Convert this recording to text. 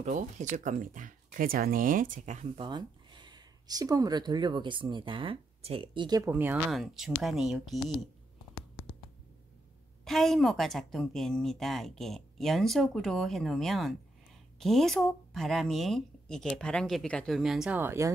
해줄 겁니다. 그 전에 제가 한번 시범으로 돌려보겠습니다. 이게 보면 중간에 여기 타이머가 작동됩니다. 이게 연속으로 해놓으면 계속 바람이, 이게 바람개비가 돌면서